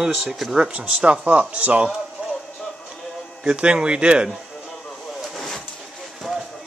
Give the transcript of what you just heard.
Loose, it could rip some stuff up, so good thing we did.